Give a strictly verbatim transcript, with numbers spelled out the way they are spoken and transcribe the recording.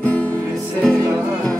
Mais c'est.